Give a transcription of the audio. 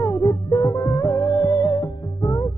കരുത്തുമായി.